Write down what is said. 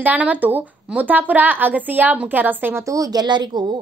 ನಿಲ್ದಾಣ ಮತ್ತು ಮುದ್ದಾಪುರ ಅಗಸಿಯ ಮುಖ್ಯ ರಸ್ತೆ ಮತ್ತು ಎಲ್ಲರಿಗೂ.